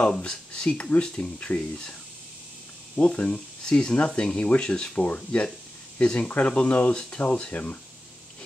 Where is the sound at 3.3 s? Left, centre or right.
Centre.